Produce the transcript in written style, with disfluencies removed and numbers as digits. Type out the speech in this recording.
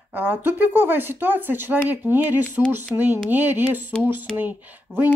Тупиковая ситуация, человек нересурсный, нересурсный. Вы